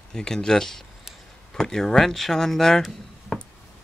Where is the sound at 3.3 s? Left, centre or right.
Centre.